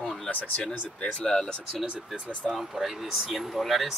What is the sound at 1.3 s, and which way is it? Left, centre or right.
Speech, centre.